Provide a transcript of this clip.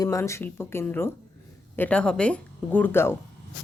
নির্মাণ শিল্প কেন্দ্র, এটা হবে গুরগাঁও।